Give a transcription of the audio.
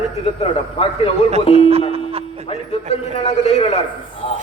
ದತ್ತನಡ ಪ್ರಾಕ್ತಿನ ಓಲ್ಬೋದು ಅಲ್ಲಿ ದತ್ತಂಜಿನ ನಂಗೆ ಧೈರ್ಯ.